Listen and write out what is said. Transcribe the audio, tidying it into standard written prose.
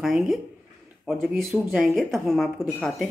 सुखाएंगे और जब ये सूख जाएंगे तब हम आपको दिखाते हैं।